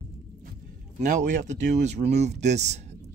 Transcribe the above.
Now what we have to do is remove this